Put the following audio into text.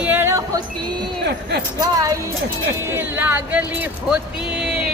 येळ होती, गाईची लागली होती.